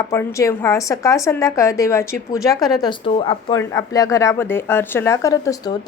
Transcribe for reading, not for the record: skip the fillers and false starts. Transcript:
आपण जेव्हा सकाळ संध्याकाळ देवाची पूजा करत असतो, आपण आपल्या घरामध्ये अर्चना करत असतो.